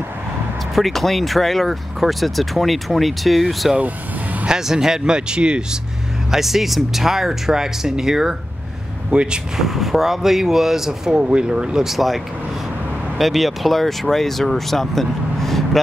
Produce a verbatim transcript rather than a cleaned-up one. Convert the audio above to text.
It's a pretty clean trailer. Of course, it's a twenty twenty-two, so hasn't had much use. I see some tire tracks in here, which probably was a four-wheeler, it looks like. Maybe a Polaris RZR or something. But